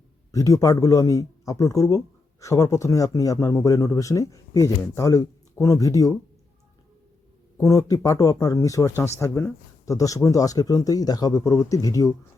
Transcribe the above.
Video পার্টগুলো আমি upload করব, সবার প্রথমে আপনি আপনার মোবাইলের নোটিফিকেশনে পেয়ে যাবেন। তাহলে কোনো ভিডিও, কোনো একটি পার্টও আপনার মিস হওয়ার চান্স থাকবে না। তো দর্শক বন্ধু, আজকে পর্যন্তই, দেখা হবে পরবর্তী ভিডিও।